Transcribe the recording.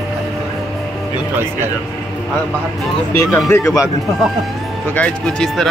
जो चॉइस है बाहर पे करने के बाद। तो गाइज कुछ इस तरह।